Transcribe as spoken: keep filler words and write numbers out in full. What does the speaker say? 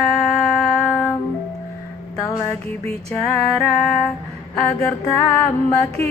Tak lagi bicara agar tak makin.